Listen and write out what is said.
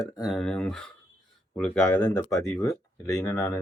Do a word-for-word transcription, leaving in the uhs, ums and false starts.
உங்களுக்காக தான் இந்த பதிவு. இல்லைன்னா நான்.